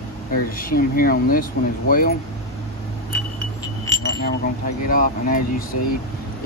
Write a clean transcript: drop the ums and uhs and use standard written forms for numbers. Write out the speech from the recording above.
There's a shim here on this one as well. Right now we're going to take it off, and as you see,